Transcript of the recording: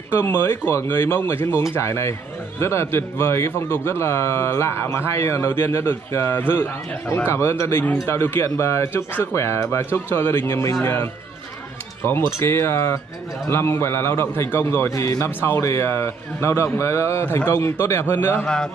Cơm mới của người Mông ở trên Mù Cang Chải này rất là tuyệt vời, cái phong tục rất là lạ mà hay, lần đầu tiên đã được dự. Cũng cảm ơn gia đình tạo điều kiện và chúc sức khỏe và chúc cho gia đình nhà mình có một cái năm gọi là lao động thành công rồi thì năm sau thì lao động đã thành công tốt đẹp hơn nữa.